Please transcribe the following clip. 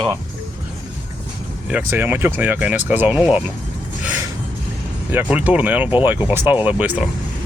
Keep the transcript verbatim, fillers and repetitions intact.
Як це я матюк ніякий не сказав, ну ладно. Я культурний, я, ну, по лайку поставили швидко.